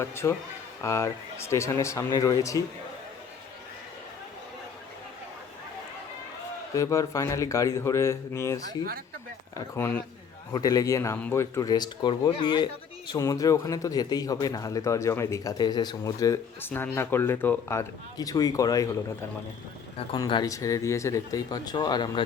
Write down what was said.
পাচ্ছ, আর স্টেশনের সামনে রয়েছি। তো এবার ফাইনালি গাড়ি ধরে নিয়েছি, এখন হোটেলে গিয়ে নামবো, একটু রেস্ট করব, দিয়ে সমুদ্রে ওখানে তো যেতেই হবে, নাহলে তো আর জমে। দীঘাতে এসে সমুদ্রে স্নান না করলে তো আর কিছুই করাই হলো না। তার মানে এখন গাড়ি ছেড়ে দিয়েছে, দেখতেই পাচ্ছ। আর আমরা।